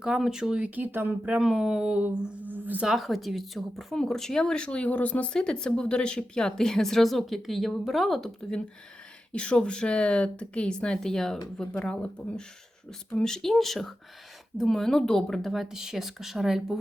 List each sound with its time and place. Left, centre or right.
0.0 s speech: centre
0.8 s speech: right
1.4 s speech: centre
2.0 s a sound: right
2.8 s speech: centre